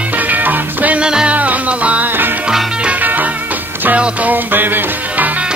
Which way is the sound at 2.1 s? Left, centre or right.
Right.